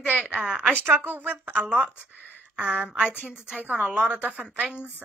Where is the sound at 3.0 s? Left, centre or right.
Left.